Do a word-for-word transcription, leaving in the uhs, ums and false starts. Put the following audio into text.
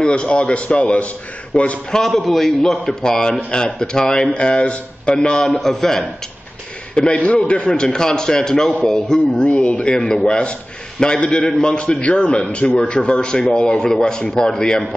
Romulus Augustulus was probably looked upon at the time as a non-event. It made little difference in Constantinople who ruled in the West, neither did it amongst the Germans who were traversing all over the western part of the empire.